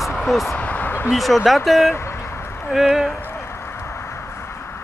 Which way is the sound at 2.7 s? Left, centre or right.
Centre.